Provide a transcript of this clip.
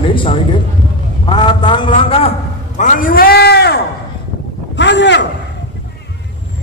Ini sami nggih. Patang langkah mangiwa. Hayo.